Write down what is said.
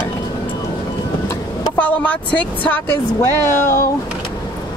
Follow my TikTok as well.